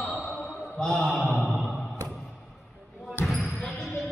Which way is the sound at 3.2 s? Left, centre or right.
Left.